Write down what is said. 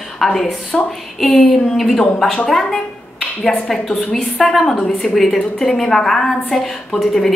Adesso e vi do un bacio grande, vi aspetto su Instagram dove seguirete tutte le mie vacanze, potete vedere.